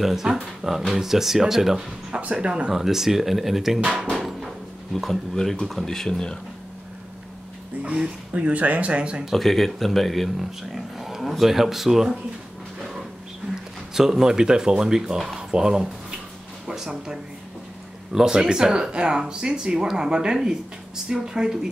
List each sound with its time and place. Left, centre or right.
0.0 s speech: centre
2.0 s speech: right
2.7 s speech: centre
4.1 s a sound: centre
4.9 s speech: centre
7.8 s speech: right
9.2 s speech: centre
13.9 s speech: centre